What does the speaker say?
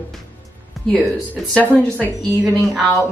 use. It's definitely just like evening out.